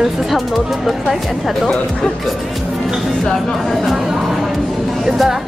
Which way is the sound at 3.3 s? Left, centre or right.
Centre.